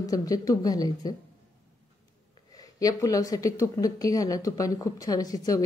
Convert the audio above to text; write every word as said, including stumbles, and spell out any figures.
चमचे तूप घालायचं. या पुलावसाठी तूप नक्की घाला, तुपाने खूप छान अशी चव.